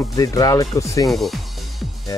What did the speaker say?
De hidráulico single.